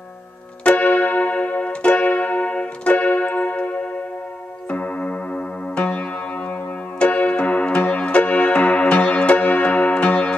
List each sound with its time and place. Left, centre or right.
0.7 s music: left